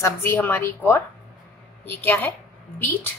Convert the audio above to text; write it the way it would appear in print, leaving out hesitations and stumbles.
सब्जी हमारी एक और, ये क्या है, बीट।